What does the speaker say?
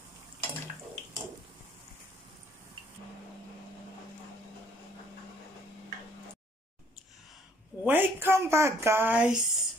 Welcome back, guys.